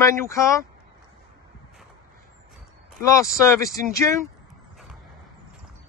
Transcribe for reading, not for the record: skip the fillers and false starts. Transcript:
Manual car. Last serviced in June.